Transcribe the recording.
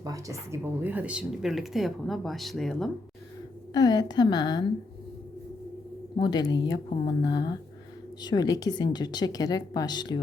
Bahçesi gibi oluyor. Hadi şimdi birlikte yapımına başlayalım. Evet, hemen modelin yapımına şöyle iki zincir çekerek başlıyorum.